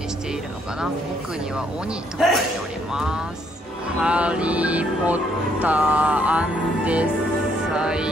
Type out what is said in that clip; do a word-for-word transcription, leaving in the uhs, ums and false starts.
しているのかな。僕には鬼と書かれております。ハリー・ポッターアンデサイ。